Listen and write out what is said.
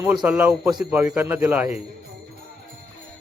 अनमोल सल्ला उपस्थित भाविकांना दिला आहे.